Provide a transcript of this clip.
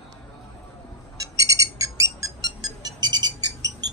(no speech)